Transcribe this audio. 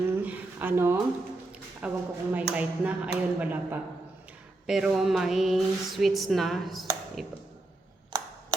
Ano, awan ko kung may light na. Ayun, wala pa. Pero may switch na.